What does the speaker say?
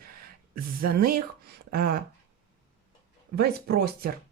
За них весь простір.